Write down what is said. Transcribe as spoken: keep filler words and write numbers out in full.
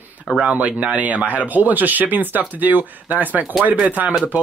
around like nine A M I had a whole bunch of shipping stuff to do. Then I spent quite a bit of time at the post